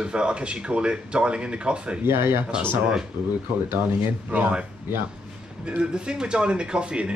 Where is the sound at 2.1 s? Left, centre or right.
Right.